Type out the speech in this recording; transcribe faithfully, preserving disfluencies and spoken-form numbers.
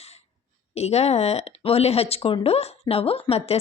ಈಗ ಒಲೆ ಹಚ್ಕೊಂಡು ನಾವು ಮತ್ತೆ.